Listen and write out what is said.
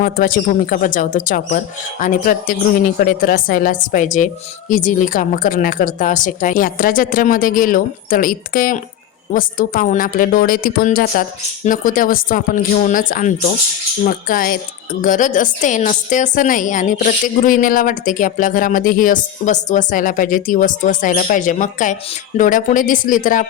महत्त्वाची भूमिका बजावतो चॉपर आणि प्रत्येक गृहिणीकडे तर असायलाच पाहिजे इझिली कामं करण्याकरता. असे काय यात्रा जत्रेमध्ये गेलो तर इतके वस्तू पाहून आपले डोळे तिपून जातात, नको त्या वस्तू आपण घेऊनच आणतो. मग काय गरज असते नसते असं नाही आणि प्रत्येक गृहिणीला वाटते की आपल्या घरामध्ये ही वस्तू असायला पाहिजे, ती वस्तू असायला पाहिजे. मग काय डोळ्यापुढे दिसली तर.